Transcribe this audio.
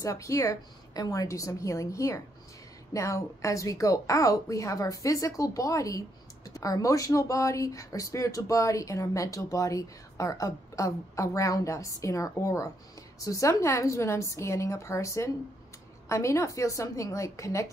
Up here and want to do some healing here. Now, as we go out, we have our physical body, our emotional body, our spiritual body, and our mental body are around us in our aura. So sometimes when I'm scanning a person, I may not feel something like connected.